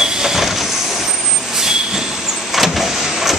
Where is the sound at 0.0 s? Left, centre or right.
Centre.